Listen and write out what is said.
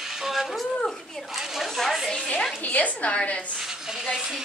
Oh, You could be an artist. What an artist. Yeah, he is an artist. Have you guys seen